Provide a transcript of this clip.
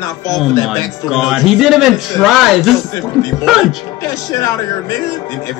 Not fall for that backstory. God, he didn't even try. Just sympathy, boy. Punch. Get that shit out of here, nigga. Then